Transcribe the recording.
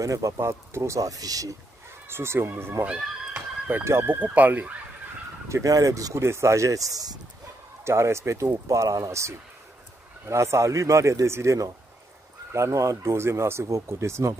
Ne va pas trop s'afficher sous ce mouvement-là. Tu as beaucoup parlé. Tu viens avec les discours de sagesse. Tu as respecté ou pas la nation. Maintenant, ça lui-même de décider, non. Là, nous, on a dosé, mais à ce côté. Sinon,